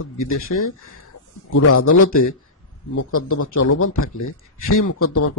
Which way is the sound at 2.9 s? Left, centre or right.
Left.